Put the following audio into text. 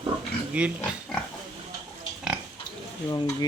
Guilt এবং।